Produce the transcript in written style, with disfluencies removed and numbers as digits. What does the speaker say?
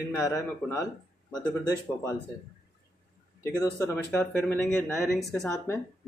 में आ रहा है मैं कुणाल, मध्य प्रदेश भोपाल से। ठीक है दोस्तों, नमस्कार। फिर मिलेंगे नए रिंग्स के साथ में।